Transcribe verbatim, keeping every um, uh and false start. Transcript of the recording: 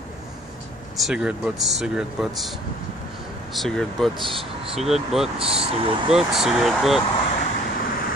Cigarette butts, cigarette butts, cigarette butts, cigarette butts, cigarette butts, cigarette butt.